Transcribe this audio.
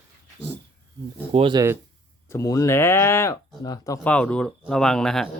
กลัวจะสมุนแล้วเนาะต้องเฝ้าดูระวังนะฮะ